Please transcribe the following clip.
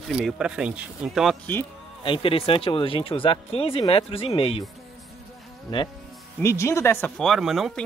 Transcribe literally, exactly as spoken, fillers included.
E meio para frente. Então aqui é interessante a gente usar quinze metros e meio, né? Medindo dessa forma não tem